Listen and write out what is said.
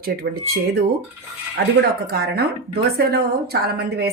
వచ్చేటువంటి చేదు, అది కూడా ఒక కారణం. దోశలో చాలామంది.